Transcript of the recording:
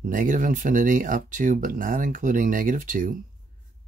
Negative infinity up to, but not including negative 2.